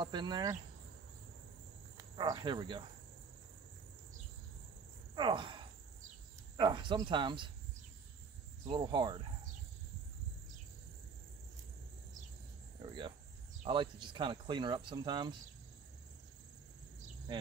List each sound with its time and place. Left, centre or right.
0.0 s speech: centre
2.0 s speech: centre
5.1 s speech: centre
8.6 s speech: centre
12.8 s cricket: centre
13.6 s speech: centre
17.3 s speech: centre